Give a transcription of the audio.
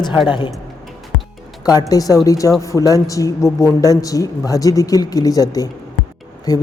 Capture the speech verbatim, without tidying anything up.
झाड आहे. काटेसावरीच्या फुलांची व बोंडांची भाजी देखील केली जाते.